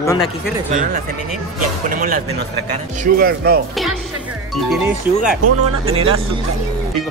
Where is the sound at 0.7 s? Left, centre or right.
Right.